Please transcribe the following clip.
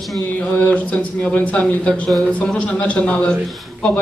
Rzucającymi obrońcami, także są różne mecze, no ale obaj.